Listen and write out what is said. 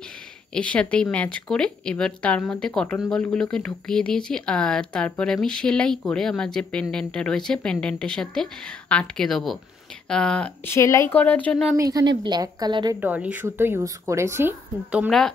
এর সাথেই ম্যাচ করে এবার তার মধ্যে কটন বলগুলোকে ঢুকিয়ে দিয়েছি। আর তারপরে আমি সেলাই করে আমার যে পেন্ডেন্টটা রয়েছে পেন্ডেন্টের সাথে আটকে দেবো। সেলাই করার জন্য আমি এখানে ব্ল্যাক কালারের ডলি সুতো ইউজ করেছি। তোমরা